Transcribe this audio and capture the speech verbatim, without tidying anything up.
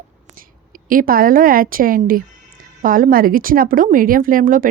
ఈ పాలలో యాడ్ చేయండి. పాలు మరిగించినప్పుడు మీడియం ఫ్లేమ్లో.